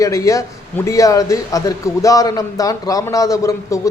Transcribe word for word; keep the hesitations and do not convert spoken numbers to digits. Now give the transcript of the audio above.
அடைய முடியாது. அதற்கு உதாரணம் தான் ராமநாதபுரம் தொகுதி.